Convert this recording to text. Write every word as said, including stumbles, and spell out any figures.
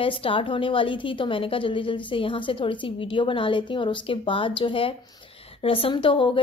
Start होने वाली थी, तो मैंने कहा जल्दी जल्दी से यहाँ से थोड़ी सी वीडियो बना लेती हूँ। और उसके बाद जो है रस्म तो हो गई।